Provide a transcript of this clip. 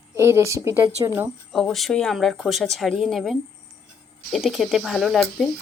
এই রেসিপিটার জন্য অবশ্যই আমড়ার খোসা ছাড়িয়ে নেবেন, এতে খেতে ভালো লাগবে।